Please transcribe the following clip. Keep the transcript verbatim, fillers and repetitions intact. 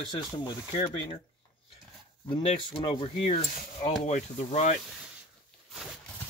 System with a carabiner. The next one over here, all the way to the right,